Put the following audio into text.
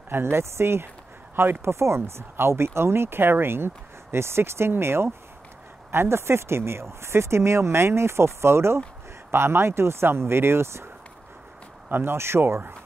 And let's see how it performs. I'll be only carrying the 16mm and the 50mm. 50mm mainly for photo, but I might do some videos. I'm not sure.